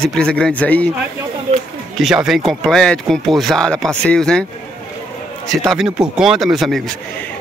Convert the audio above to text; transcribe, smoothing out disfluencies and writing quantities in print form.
Empresas grandes aí, que já vem completo, com pousada, passeios, né? Você tá vindo por conta, meus amigos.